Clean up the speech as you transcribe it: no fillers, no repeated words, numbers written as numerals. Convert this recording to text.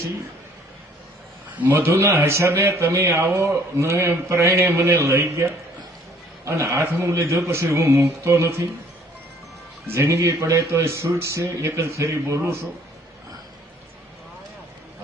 મધુના હિસાબે તમે આવો ને પ્રણે મને લઈ ગયા અને હાથમાં લીધો પછી હું મૂકતો નથી. જિંદગી પડે તો એ છૂટ છે, એક જ ફેરી બોલું છું.